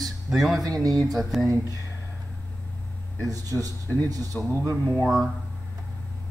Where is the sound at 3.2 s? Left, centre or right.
Right.